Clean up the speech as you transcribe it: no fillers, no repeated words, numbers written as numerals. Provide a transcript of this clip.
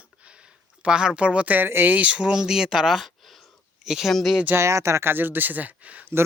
পাহাড় পর্বতের এই সুড়ঙ্গ দিয়ে তারা এখান দিয়ে যায়, তারা কাজের উদ্দেশ্যে যায়।